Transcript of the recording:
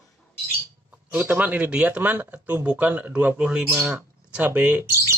Oke teman, ini dia teman, tumbukan 25 cabai.